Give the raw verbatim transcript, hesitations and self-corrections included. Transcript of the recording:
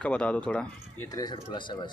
का बता दो थोड़ा। ये तिरसठ प्लस है।